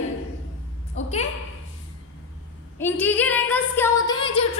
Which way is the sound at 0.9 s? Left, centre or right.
Centre.